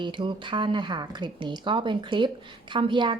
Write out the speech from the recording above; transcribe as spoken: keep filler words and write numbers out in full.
ทุกท่านนะคะ คลิปนี้ก็เป็นคลิปคำพยาก